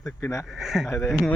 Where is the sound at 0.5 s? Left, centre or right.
Centre.